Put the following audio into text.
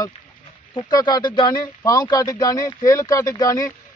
కుక్క కాటుకు కానీ, పాము కాటుకు కానీ, తేలు కాటుకు కానీ.